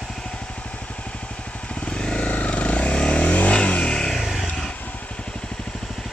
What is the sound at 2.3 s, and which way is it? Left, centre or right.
Vehicle, left.